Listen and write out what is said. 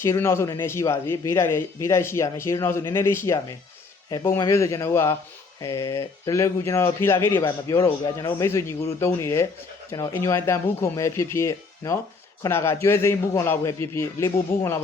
ရှေ့တိုးနောက်ဆုတ်နည်းနည်းရှိပါစေဘေးတိုက်လည်းဘေးတိုက်ရှိရမယ်ရှေ့တိုးနောက်ဆုတ်နည်းနည်းလေးရှိရမယ်။ပုံမှန်မျိုးဆိုကျွန်တော်တို့ကလွယ်လွယ်ကူကျွန်တော်ဖီလာဂိတ်တွေပါမပြောတော့ဘူးဗျာ။ကျွန်တော်မိတ်ဆွေညီကိုတို့တုံးနေတယ်ကျွန်တော်အင်ဂျွိုင်တန်ဘူးခွန်ပဲဖြစ်ဖြစ်နော်ခုနကကျွဲစိမ့်ဘူးခွန်လောက်ပဲဖြစ်ဖြစ်လေပူဘူးခွန်လောက်။